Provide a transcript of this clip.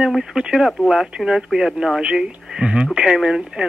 Then we switch it up. The last two nights we had Najee, who came in.